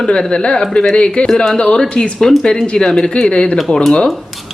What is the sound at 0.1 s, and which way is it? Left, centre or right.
Speech, left.